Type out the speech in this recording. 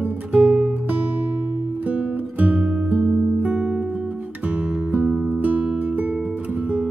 (no speech)